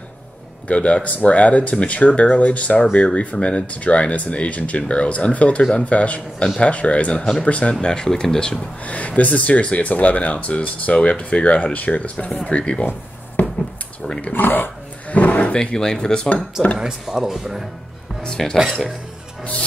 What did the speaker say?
Go Ducks. Were added to mature barrel-aged sour beer re-fermented to dryness in aged gin barrels. Unfiltered, unpasteurized, and 100% naturally conditioned. This is seriously, it's 11 ounces, so we have to figure out how to share this between three people. So we're going to give it a shot. Thank you, Lane, for this one. It's a nice bottle opener. It's fantastic.